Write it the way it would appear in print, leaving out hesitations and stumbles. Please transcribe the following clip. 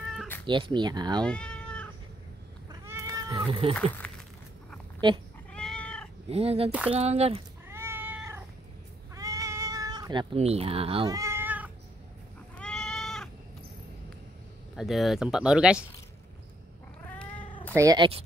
Yes, miau. Nanti kelanggar. Kenapa miau? Ada tempat baru guys. Saya.